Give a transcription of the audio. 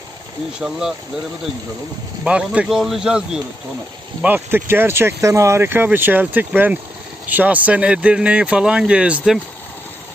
İnşallah verimi de güzel olur. Baktık. Tonu zorlayacağız diyoruz tonu. Baktık gerçekten harika bir çeltik. Ben şahsen Edirne'yi falan gezdim.